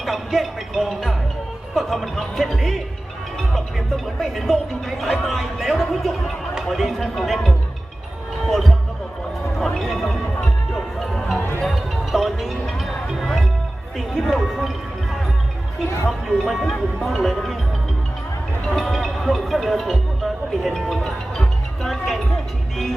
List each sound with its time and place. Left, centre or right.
0.0 s music: centre
1.7 s speech: centre
9.6 s speech: centre
11.3 s music: left
11.6 s music: centre
14.2 s speech: centre
16.0 s speech: centre
18.7 s speech: centre